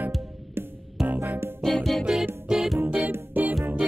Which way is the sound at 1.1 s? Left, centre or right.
Right.